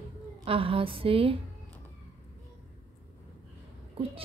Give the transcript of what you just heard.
AHC.